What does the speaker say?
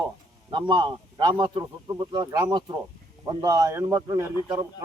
ನಮ್ಮ ಗ್ರಾಮಸ್ಥರು, ಸುತ್ತಮುತ್ತಲ ಗ್ರಾಮಸ್ಥರು ಒಂದು ಹೆಣ್ಮಕ್ಳನ್ನ ಹೆರಿಗೆ.